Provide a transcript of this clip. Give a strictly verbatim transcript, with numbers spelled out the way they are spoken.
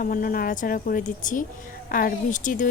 সামান্য নাড়াচাড়া করে দিচ্ছি। আর মিষ্টি দই।